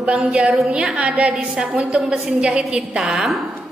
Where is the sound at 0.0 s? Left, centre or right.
Centre.